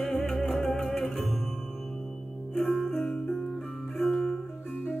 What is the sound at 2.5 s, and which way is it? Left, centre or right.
Music, centre.